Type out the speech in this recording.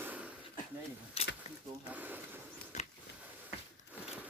นี่ สูงครับ